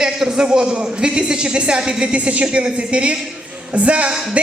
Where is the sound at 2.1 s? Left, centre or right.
Right.